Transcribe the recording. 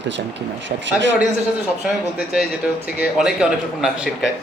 চান কিনা সবশেষ? আমি অডিয়েন্সের সাথে সবসময় বলতে চাই যেটা হচ্ছে গিয়ে অনেকে অনেক রকম নাক সিটকায়।